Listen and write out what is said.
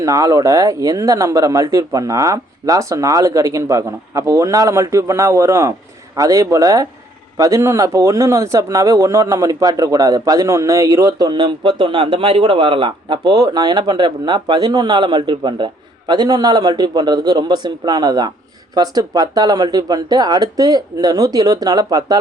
நாலோட எந்த நம்பரை மல்டிபிள் பண்ணால் லாஸ்ட் 4 கிடைக்குன்னு பார்க்கணும். அப்போ ஒன்றால் மல்டிபிள் பண்ணால் வரும். அதே போல் 11, அப்போ ஒன்றுன்னு வந்துச்சு அப்படின்னாவே ஒன்றோட நம்ம நிப்பாட்டக்கூடாது. 11, 21, 31 அந்த மாதிரி கூட வரலாம். அப்போது நான் என்ன பண்ணுறேன் அப்படின்னா 11ஆல் மல்டிபிள் பண்ணுறேன். 11ஆல் மல்டிபிள் பண்ணுறதுக்கு ரொம்ப சிம்பிளானது தான். ஃபஸ்ட்டு 10ஆல் மல்டிபிள் பண்ணிட்டு அடுத்து இந்த 174 10ஆல்.